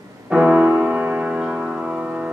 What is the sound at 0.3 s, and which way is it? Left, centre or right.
Music, centre.